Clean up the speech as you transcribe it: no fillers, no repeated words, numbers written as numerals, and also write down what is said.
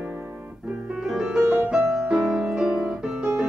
(no speech)